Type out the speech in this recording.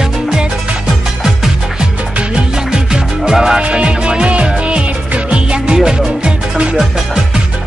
Olahraga ini namanya, kan. Iya dong, kan biar sehat.